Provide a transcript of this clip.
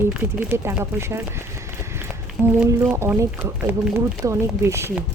এই পৃথিবীতে টাকা পয়সার মূল্য অনেক এবং গুরুত্ব অনেক বেশি।